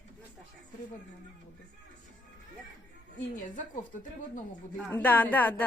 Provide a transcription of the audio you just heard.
Наташа. Три в одному буде. Ні, за кофту три в одному буде. Да.